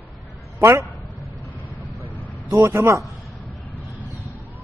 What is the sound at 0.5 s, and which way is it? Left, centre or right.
Speech, right.